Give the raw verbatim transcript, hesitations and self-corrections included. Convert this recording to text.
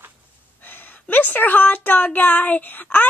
Mister Hot Dog Guy, I